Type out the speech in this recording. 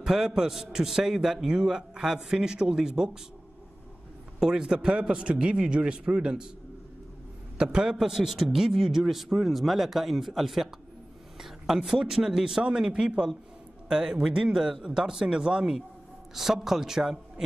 Purpose to say that you have finished all these books? Or is the purpose to give you jurisprudence? The purpose is to give you jurisprudence, malaka in al-fiqh. Unfortunately, so many people within the Dars-e Nizami subculture